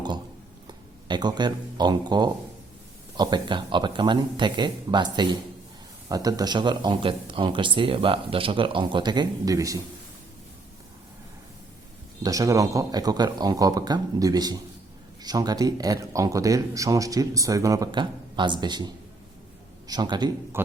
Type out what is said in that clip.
অঙ্ক এককের অঙ্ক অপেক্ষা, অপেক্ষা মানে থেকে বা চেয়ে, অর্থাৎ দশকের অঙ্কের চেয়ে বা দশকের অঙ্ক থেকে 2 বেশি। দশকের অঙ্ক এককের অঙ্ক অপেক্ষা 2 বেশি। সংখ্যাটি এর অঙ্কদের সমষ্টির 6 গুণ অপেক্ষা 5 বেশি। সংখ্যাটি কত?